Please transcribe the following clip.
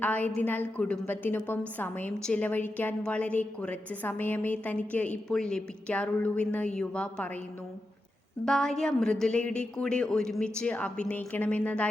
ആയതിനാൽ കുടുംബത്തിനൊപ്പം സമയം ചെലവഴിക്കാൻ വളരെ കുറച്ച് സമയമേ തനിക്ക് ഇപ്പോൾ ലഭിക്കാറുള്ളൂവെന്ന് യുവ പറയുന്നു. ഭാര്യ മൃദുലയുടെ കൂടെ ഒരുമിച്ച് അഭിനയിക്കണമെന്നതായിരുന്നു.